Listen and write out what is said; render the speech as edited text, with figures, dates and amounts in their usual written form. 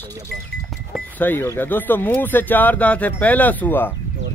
सही हो गया दोस्तों, मुंह से चार दांत है, पहला सुआ।